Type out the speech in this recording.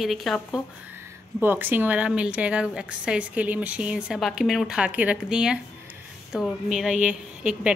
ये देखिए आपको बॉक्सिंग वगैरह मिल जाएगा, एक्सरसाइज के लिए मशीन्स हैं, बाकी मैंने उठा के रख दी हैं। तो मेरा ये एक बेड।